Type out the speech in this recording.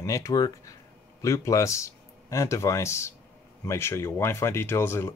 Network, BluePlus, add device. Make sure your Wi-Fi details are